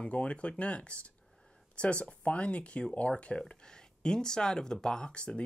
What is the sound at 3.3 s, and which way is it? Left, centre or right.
Speech, centre.